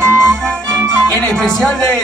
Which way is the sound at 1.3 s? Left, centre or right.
Centre.